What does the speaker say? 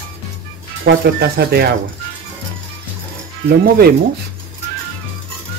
4 tazas de agua. Lo movemos.